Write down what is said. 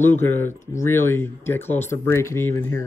Luca to really get close to breaking even here.